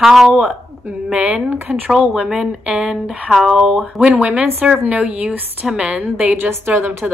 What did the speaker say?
How men control women and how when women serve no use to men, they just throw them to the